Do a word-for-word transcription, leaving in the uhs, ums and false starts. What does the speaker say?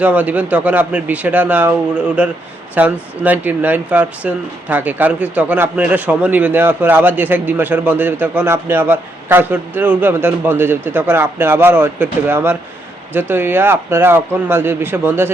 জমা দিবেন, তখন আপনার বিষয়টা না ওটার chance ninety nine percent থাকে। কারণ কি, তখন আপনি এটা সময় নেবেন, নেওয়ার পর আবার দেশে এক দুই মাসের বন্ধ হয়ে যাবে, তখন আপনি আবার কাগজপত্র উঠবে, তখন বন্ধ হয়ে যাবে, তখন আপনি আবার ওয়েট করতে হবে। আমার যত ইয়া আপনারা এখন মালদ্বীপের বিষয় বন্ধ আছে।